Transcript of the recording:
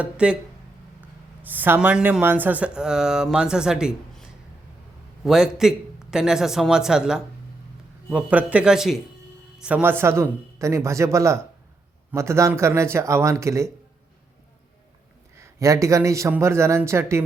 प्रत्येक सामान्य माणसासाठी वैयक्तिक त्यांनी असा संवाद साधला व प्रत्येकाशी संवाद साधून त्यांनी भाजपला मतदान करण्याचे आवाहन केले. या ठिकाणी 100 जणांच्या टीम.